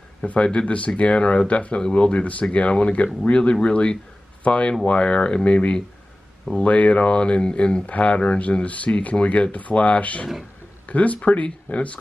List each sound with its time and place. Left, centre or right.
0.3 s speech: left